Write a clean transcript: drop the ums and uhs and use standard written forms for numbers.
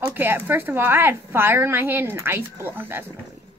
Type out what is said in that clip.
Okay, first of all, I had fire in my hand and ice block. That's no way.